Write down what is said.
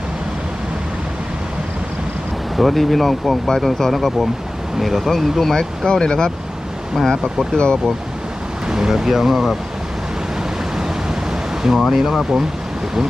สวัสดีพี่น้องปองปลายตอนเช้านะครับผมนี่ก็ต้องดูไม้เก้านี่แหละครับ มาหาปรากฏคือเราครับผม นี่ครับเกี่ยวของเราครับ ที่หอนี้แล้วครับผมเดี๋ยวผม